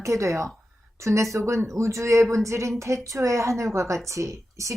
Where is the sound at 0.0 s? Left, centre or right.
Right.